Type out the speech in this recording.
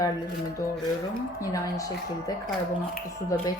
Biberlerimi doğruyorum. Yine aynı şekilde karbonatlı suda.